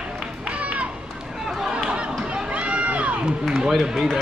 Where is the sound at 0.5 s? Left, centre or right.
Right.